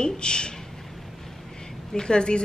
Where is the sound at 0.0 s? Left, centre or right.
Left.